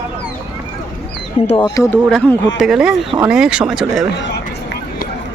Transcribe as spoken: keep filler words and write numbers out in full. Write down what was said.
কিন্তু অত দূর এখন ঘুরতে গেলে অনেক সময় চলে যাবে।